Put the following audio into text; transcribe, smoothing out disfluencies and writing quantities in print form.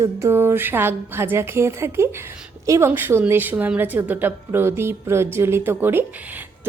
14 শাক ভাজা খেয়ে থাকি এবং সন্ধ্যের সময় আমরা 14টা প্রদীপ প্রজ্বলিত করি। তো।